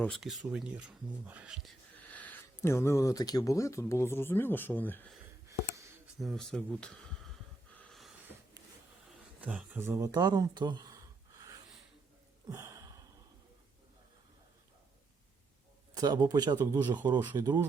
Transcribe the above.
Сувенір. Ну, нарешті. Ні, вони такі були, тут було зрозуміло, що вони з ними все good. Так, а з аватаром то. Це або початок дуже хорошої дружби.